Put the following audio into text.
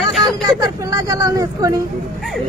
చేస్తారు పిల్ల జల్లాలను వేసుకొని.